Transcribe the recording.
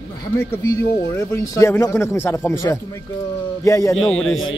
Make a video or whatever inside. Yeah, we're not going to come inside, I promise you. To make a Yeah, no worries.